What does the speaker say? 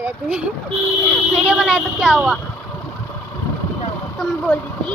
Video बनाए तो क्या हुआ? तुम बोल रही थी।